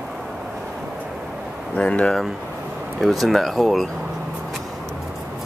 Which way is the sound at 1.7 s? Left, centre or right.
Left.